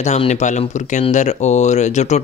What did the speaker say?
था हमने पालमपुर के अंदर। और जो।